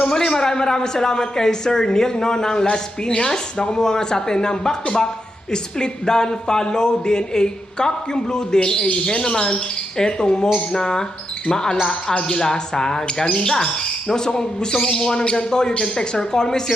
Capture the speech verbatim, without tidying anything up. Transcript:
So muli, maraming maraming salamat kay Sir Neil, no, ng Las Piñas na kumuha nga sa atin ng back-to-back split dan follow D N A cock yung blue, D N A hen naman etong mauve na maala agila sa ganda. No, so kung gusto mo kumuha ng ganito, you can text or call me.